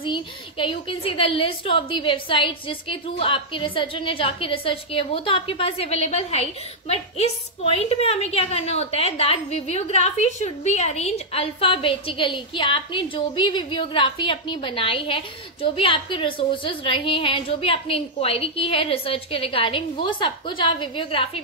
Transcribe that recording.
या you can see the list of the websites जिसके through आपके रिसर्चर ने जाके रिसर्च किया, वो तो आपके पास अवेलेबल है ही। बट इस पॉइंट में हमें क्या करना होता है that bibliography should be arrange alphabetically, कि आपने जो भी बिब्लियोग्राफी अपनी बनाई है, जो भी आपके रिसोर्सेज रहे हैं, जो भी आपने इंक्वायरी की है रिसर्च के रिगार्डिंग, वो सब कुछ आप बिब्लियोग्राफी।